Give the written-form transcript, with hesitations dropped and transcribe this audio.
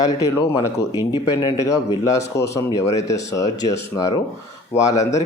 రియాలిటీలో మనకు ఇండిపెండెంట్గా విల్లాస్ కోసం ఎవరైతే సర్చ్ చేస్తున్నారో వాళ్ళందరికీ.